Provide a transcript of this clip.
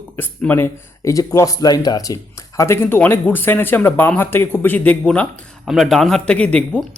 মানে এই যে ক্রস লাইনটা আছে। হাতে কিন্তু অনেক গুড সাইন আছে, আমরা বাম হাত থেকে খুব বেশি দেখব না, আমরা ডান হাত থেকেই দেখব।